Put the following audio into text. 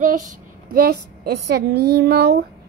Fish. This is a Nemo.